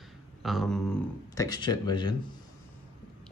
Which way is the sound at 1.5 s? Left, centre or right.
Centre.